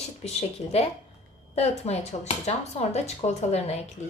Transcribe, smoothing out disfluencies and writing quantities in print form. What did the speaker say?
Eşit bir şekilde dağıtmaya çalışacağım. Sonra da çikolatalarını ekleyeceğim.